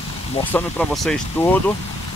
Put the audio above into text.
Mostrando para vocês tudo.